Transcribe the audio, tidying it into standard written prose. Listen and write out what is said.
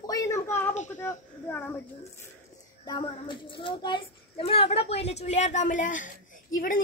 പോയി നമുക്ക് ആ പൊക്കത്ത് ഇത് കാണാൻ പറ്റും, ഡാം കാണാൻ പറ്റും. സോ ഗൈസ്, നമ്മൾ അവിടെ പോയില്ലേ ചുള്ളിയാർ ഡാമില്, ഇവിടെ.